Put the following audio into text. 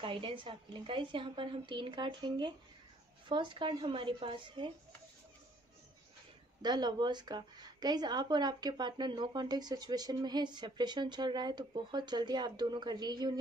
Guidance आपके लिए। Guys यहाँ पर हम तीन कार्ड लेंगे। फर्स्ट कार्ड हमारे पास है the lovers का। गाइज आप और आपके partner no contact situation में है, सेपरेशन चल रहा है, तो बहुत जल्दी आप दोनों का रीयूनियन।